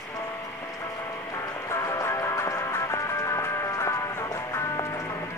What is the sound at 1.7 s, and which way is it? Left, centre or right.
Music, left.